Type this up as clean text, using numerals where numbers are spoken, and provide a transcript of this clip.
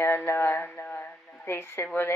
And they said, well,